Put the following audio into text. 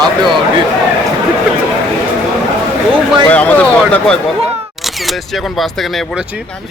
আমাদের বর্দা কয়, বর্দা চলে এসেছি, এখন বাস থেকে নেমে পড়েছি।